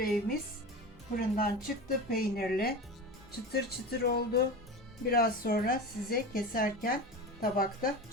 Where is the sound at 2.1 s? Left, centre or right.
Left.